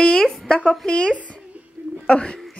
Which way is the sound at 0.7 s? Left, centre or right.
Centre.